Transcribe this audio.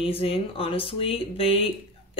Amazing, honestly. They